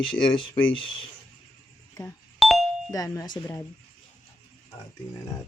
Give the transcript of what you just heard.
Aerospace. Ka. Gaan mo na si Brad. Ah, tingnan natin.